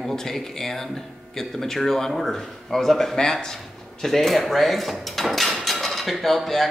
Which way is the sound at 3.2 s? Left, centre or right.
Centre.